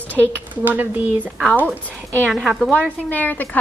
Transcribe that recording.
Take one of these out and have the water thing there, the cup.